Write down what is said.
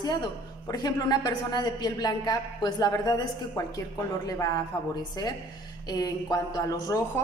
Por ejemplo, una persona de piel blanca, pues la verdad es que cualquier color le va a favorecer. En cuanto a los rojos,